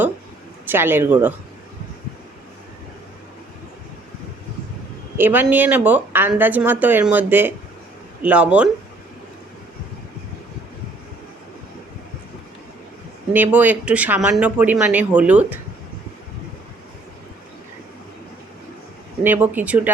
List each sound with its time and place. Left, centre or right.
0.6 s speech: centre
5.1 s speech: centre
13.3 s speech: centre
19.2 s speech: centre